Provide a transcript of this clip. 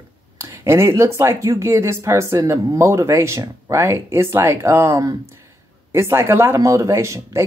And it looks like you give this person the motivation, right? It's like a lot of motivation. They